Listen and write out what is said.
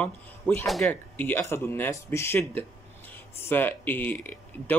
والحجاج، أخذوا الناس بالشدة. فالدولة.